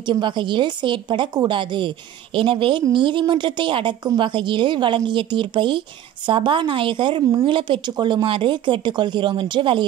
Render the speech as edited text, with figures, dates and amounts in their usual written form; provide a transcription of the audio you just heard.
வகையில் செயற்படக்கூடாது. எனவே நீதிமன்றத்தை அடக்கும் வகையில் வழங்கிய தீர்ப்பை சபாநாயகர் மீள பெற்றுக்கொள்ளுமாறு கேட்டுக்கொள்கிறோம் என்று.